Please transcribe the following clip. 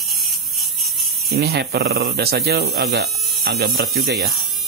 Ini Hyper Dash saja agak berat juga ya.